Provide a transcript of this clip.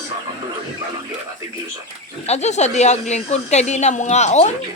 Adto sa dihag lingkod kay di na mo ngaon.